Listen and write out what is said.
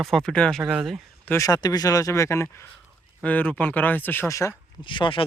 প্রফিটের আশা করা যায়। তো সাথে বিশাল হিসেবে এখানে রোপণ করা হয়েছে শশা। শশা।